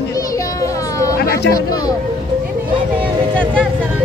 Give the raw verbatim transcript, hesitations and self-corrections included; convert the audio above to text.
Iya. Ada acara. Ini, ini yang dicar-car.